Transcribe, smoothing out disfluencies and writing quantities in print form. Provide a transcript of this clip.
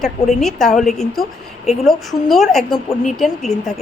করে নিই, তাহলে কিন্তু এগুলো সুন্দর একদম neat and clean থাকে।